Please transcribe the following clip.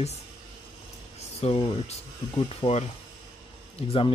So it's good for examination.